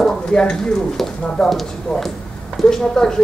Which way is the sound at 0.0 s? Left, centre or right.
Centre.